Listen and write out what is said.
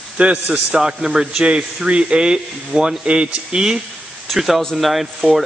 This is stock number J3818E, 2009 Ford.